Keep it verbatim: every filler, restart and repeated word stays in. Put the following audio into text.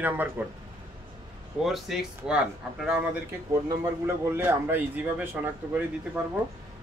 Number code four six one. আপনারা আমাদেরকে code নাম্বারগুলো বললে আমরা ইজিভাবে শনাক্ত করে দিতে পারবো।